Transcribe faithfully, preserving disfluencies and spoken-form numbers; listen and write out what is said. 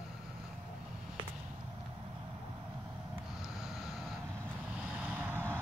(no speech)